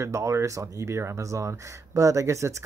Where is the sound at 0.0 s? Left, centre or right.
Right.